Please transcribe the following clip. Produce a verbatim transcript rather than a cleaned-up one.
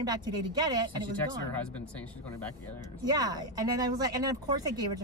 Back today to get it, and it was So she texted her gone. husband saying she's going back together or something like that. Yeah, and then I was like, and then of course I gave it to